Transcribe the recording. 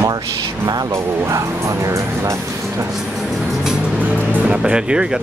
Marshmallow on your left. And up ahead here, you got